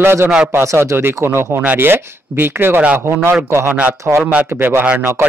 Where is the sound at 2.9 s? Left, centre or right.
Right.